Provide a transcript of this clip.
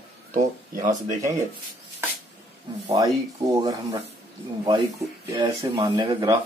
तो यहां से देखेंगे y को, अगर हम y को ऐसे मान लें, अगर ग्राफ।